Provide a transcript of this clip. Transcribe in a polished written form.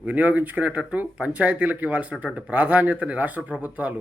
వినియోగించుకునేటట్టు పంచాయతీలకు ఇవ్వాల్సినటువంటి ప్రాధాన్యతని రాష్ట్ర ప్రభుత్వాలు.